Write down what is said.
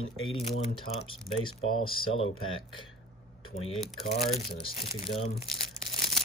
81 Topps Baseball Cello Pack. 28 cards and a stick of gum.